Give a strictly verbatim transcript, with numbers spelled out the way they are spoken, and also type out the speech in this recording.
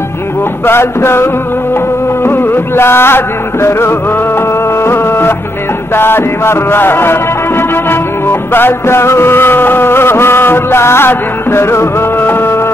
قبال تعود لازم تروح من تاني مرة، قبال تعود لازم تروح.